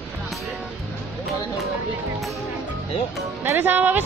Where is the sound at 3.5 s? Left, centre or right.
Right.